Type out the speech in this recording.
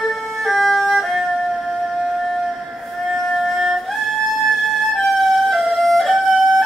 (no speech)